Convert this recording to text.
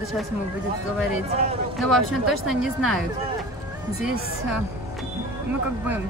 Сейчас ему будет говорить. Ну, в общем, точно не знают. Здесь, ну, как бы.